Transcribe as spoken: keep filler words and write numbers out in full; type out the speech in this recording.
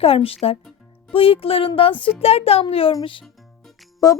Çıkarmışlar. Bıyıklarından sütler damlıyormuş.